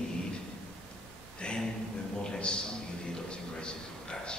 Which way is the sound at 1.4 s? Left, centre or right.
Centre.